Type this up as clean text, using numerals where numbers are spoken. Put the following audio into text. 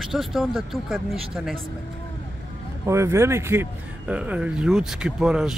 Što ste onda tu kad ništa ne smete? Ovo je veliki ljudski poraz.